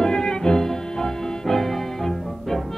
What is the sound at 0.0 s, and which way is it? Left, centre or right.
Music, left.